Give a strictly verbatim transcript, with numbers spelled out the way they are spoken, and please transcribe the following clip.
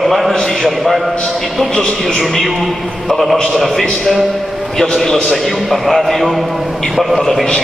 Germanes i germans i tots els qui us uniu a la nostra festa i els qui la seguiu per ràdio i per televisió.